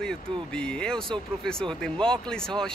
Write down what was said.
YouTube. Eu sou o professor Demóclis Rocha.